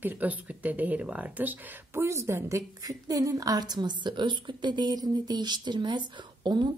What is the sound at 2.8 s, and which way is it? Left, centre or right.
A woman's voice, right.